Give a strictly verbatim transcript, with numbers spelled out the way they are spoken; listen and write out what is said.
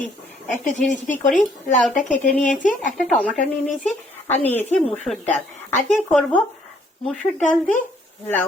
একটু ঝিরিঝিরি করেই লাউটা কেটে নিয়েছি, একটা টমেটো নিয়ে নিয়েছি আর নিয়েছি মুসুর ডাল। আজকে করব মুসুর ডাল দিয়ে লাউ।